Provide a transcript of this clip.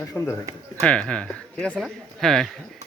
সুন্দর হয়েছে। হ্যাঁ হ্যাঁ, ঠিক আছে না? হ্যাঁ।